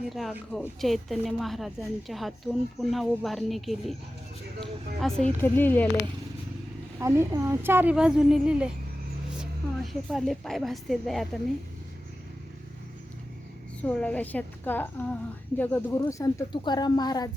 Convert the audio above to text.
राघव चैतन्य महाराजांच्या हातून पुन्हा उभारणी केली असं इथं लिहिलेलं आहे. आणि चारी बाजूनी लिहिले. हे पाले पाय भासते बाई आता मी. 16व्या शतका जगद्गुरू संत तुकाराम महाराज.